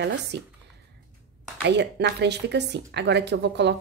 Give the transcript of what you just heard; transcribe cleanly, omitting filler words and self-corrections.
Ela assim. Aí, na frente fica assim. Agora aqui eu vou colocar.